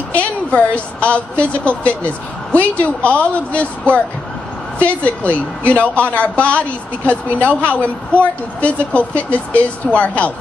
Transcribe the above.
Inverse of physical fitness. We do all of this work physically, on our bodies because we know how important physical fitness is to our health.